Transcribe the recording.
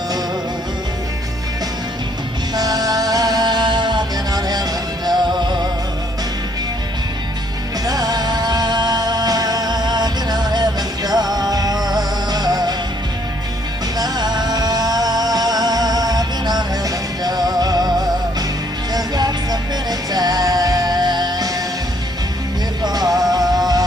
Knocking on heaven's door. Knocking on heaven's door. Knocking on heaven's door. Just like so many times before.